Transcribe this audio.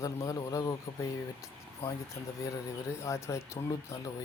முதல் முதல் உலகக்கோப்பையை வெற்றி வாங்கி தந்த வீரர் இவர். 1994இல்.